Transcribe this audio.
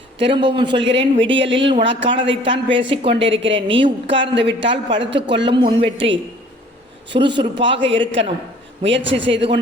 திரும்பவும் சொல்கிறேன், விடியலில் உனக்கானதைத்தான் பேசிக்கொண்டிருக்கிறேன். நீ உட்கார்ந்து விட்டால் படுத்து கொள்ளும் உன் வெற்றி. சுறுசுறுப்பாக இருக்கணும். முயற்சி செய்து கொண்டு.